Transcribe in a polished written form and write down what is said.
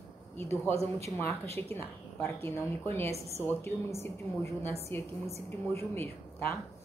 E do Rosa Multimarca Shekinah. Para quem não me conhece, sou aqui do município de Moju, nasci aqui no município de Moju mesmo, tá?